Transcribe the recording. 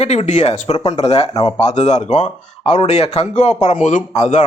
நெகட்டிவிட்டியை spread பண்ணுறதை நம்ம பார்த்து தான் இருக்கோம். அவருடைய கங்குவா படம் போதும் அதுதான்.